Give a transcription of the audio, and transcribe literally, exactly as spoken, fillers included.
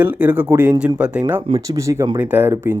இதில் இருக்கக்கூடிய இன்ஜின் பார்த்தீங்கன்னா மிட்சுபிஷி கம்பெனி தயாரிப்பு.